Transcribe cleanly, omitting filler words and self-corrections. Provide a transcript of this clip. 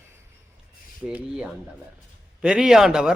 Periyandavar. Periyandavar.